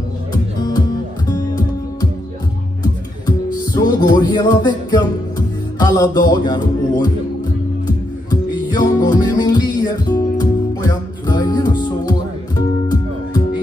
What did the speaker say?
Så går hela veckan, alla dagar och år. Jag går med min lie och jag plöjer och sår.